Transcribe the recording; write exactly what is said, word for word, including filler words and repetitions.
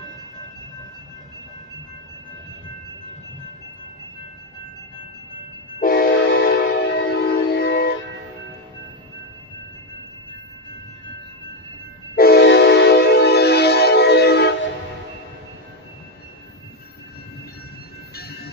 (no speech)